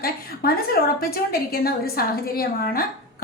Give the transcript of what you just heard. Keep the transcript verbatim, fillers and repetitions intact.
മനസ്സിൽ ഉറപ്പിച്ചുകൊണ്ടിരിക്കുന്ന ഒരു സാഹചര്യമാണ്.